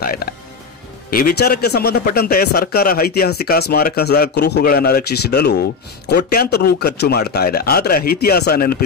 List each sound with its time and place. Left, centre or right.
0.0 s music: left
1.1 s a man's voice: left